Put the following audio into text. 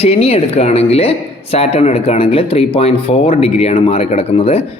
ശനി എടുക്കുകയാണെങ്കിൽ, സാറ്റേൺ എടുക്കുകയാണെങ്കിൽ 3.4 ഡിഗ്രിയാണ് മാറിക്കിടക്കുന്നത്.